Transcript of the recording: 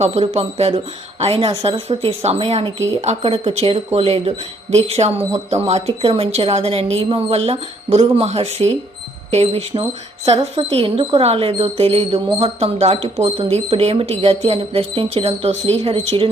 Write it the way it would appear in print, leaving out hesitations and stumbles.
కబురు పంపారు. అయినా సరస్వతి సమయానికి అక్కడకు చేరుకోలేదు. దీక్షా ముహూర్తం అతిక్రమించరాదనే నియమం వల్ల భృగు మహర్షి, హే విష్ణు, సరస్వతి ఎందుకు రాలేదో తెలియదు, ముహూర్తం దాటిపోతుంది, ఇప్పుడేమిటి గతి అని ప్రశ్నించడంతో శ్రీహరి చిరు